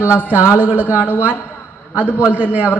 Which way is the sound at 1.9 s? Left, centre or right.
Left.